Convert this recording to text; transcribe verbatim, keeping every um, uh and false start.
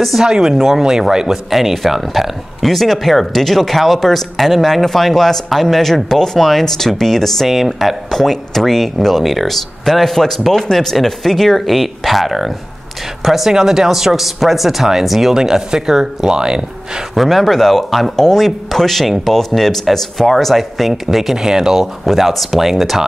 This is how you would normally write with any fountain pen. Using a pair of digital calipers and a magnifying glass, I measured both lines to be the same at point three millimeters. Then I flexed both nibs in a figure eight pattern. Pressing on the downstroke spreads the tines, yielding a thicker line. Remember though, I'm only pushing both nibs as far as I think they can handle without splaying the tines.